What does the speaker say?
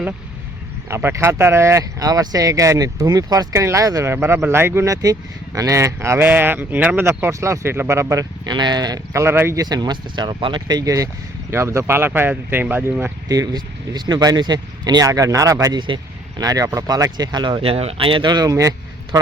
આપણે ખાતર આ વર્ષે એક ભૂમિ ફોર્સ કરીને લાવ્યો હતો, બરાબર લાગ્યું નથી અને હવે નર્મદા ફોર્સ લાવશું એટલે બરાબર એને કલર આવી ગયો છે ને મસ્ત સારો પાલક થઈ ગયો છે. જો આ બધો પાલક હોય તે બાજુમાં વિષ્ણુભાઈનું છે, એની આગળ નારા ભાજી છે અને આ રહ્યો આપણો પાલક છે. હાલો, અહીંયા તો મેં.